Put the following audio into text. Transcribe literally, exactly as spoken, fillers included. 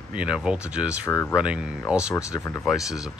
you know, voltages for running all sorts of different devices of